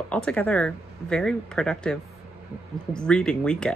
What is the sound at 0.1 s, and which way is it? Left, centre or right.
Speech, centre.